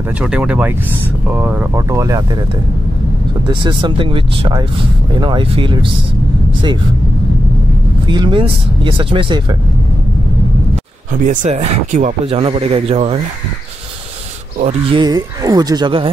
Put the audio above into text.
छोटे मोटे बाइक्स और ऑटो वाले आते रहते हैं। So this is something which I feel it's safe. Feel means ये सच में सेफ है। अभी ऐसा है कि वापस जाना पड़ेगा एक जगह है, और ये वो जो जगह है।